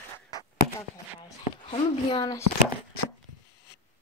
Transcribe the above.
Okay, guys, I'm gonna be honest.